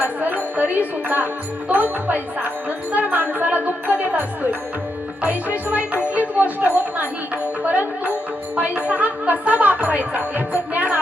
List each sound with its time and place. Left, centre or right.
0.2 s speech: right
5.6 s music: right
6.7 s speech: right
7.6 s music: right
9.0 s music: right